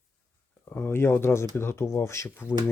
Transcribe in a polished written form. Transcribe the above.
Я одразу підготував, щоб ви не